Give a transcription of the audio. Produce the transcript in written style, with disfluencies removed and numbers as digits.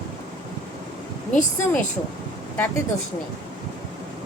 মিশছ মেশো, তাতে দোষ নেই।